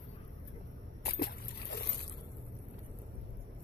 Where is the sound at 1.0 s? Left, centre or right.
Left.